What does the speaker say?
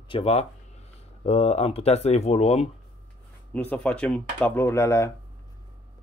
Ceva. Am putea să evoluăm, nu să facem tablourile alea.